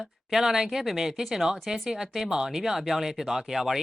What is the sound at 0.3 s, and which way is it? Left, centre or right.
Speech, centre.